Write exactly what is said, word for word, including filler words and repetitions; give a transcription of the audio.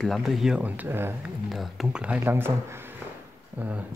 Lampe hier und äh, in der Dunkelheit langsam. Äh,